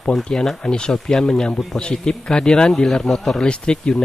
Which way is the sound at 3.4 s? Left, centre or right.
Centre.